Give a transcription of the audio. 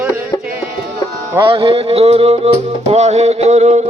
Waheguru Waheguru.